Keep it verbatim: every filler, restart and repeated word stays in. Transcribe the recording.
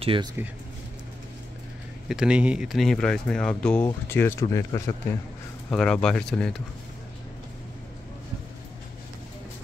Chairs की। इतनी ही इतनी ही प्राइस में आप दो चेयर्स डोनेट कर सकते हैं अगर आप बाहर चलें तो।